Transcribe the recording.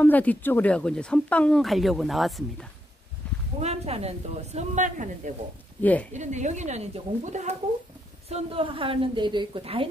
봉암사 뒤쪽으로 하고 이제 선방 가려고 나왔습니다. 봉암사는 또 선만 하는 데고. 예. 이런데 여기는 이제 공부도 하고 선도 하는 데도 있고 다.